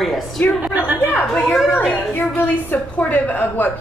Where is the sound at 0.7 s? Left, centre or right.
Right.